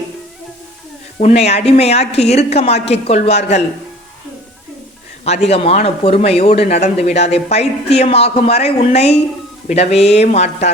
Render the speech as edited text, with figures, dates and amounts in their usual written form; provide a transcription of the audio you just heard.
உன்னை அடிமையாக்கி இறுக்கமாக்கிக் கொள்வார்கள். அதிகமான பொறுமையோடு நடந்து விடாதே. பைத்தியமாகும் வரை உன்னை விடவே மாட்டார்.